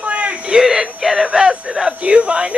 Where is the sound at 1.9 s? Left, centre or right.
Right.